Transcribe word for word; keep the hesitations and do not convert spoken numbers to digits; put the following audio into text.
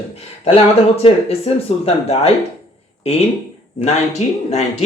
তাহলে আমাদের হচ্ছে S M Sultan died in nineteen ninety.